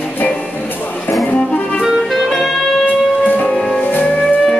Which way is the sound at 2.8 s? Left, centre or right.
Left.